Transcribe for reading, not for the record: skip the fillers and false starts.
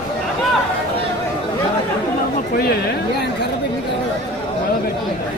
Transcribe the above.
పోయాయి.